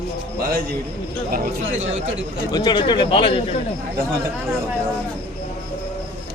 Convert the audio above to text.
బాలాజీ. వచ్చాడు, వచ్చాడు, బాలాజీ వచ్చాడు.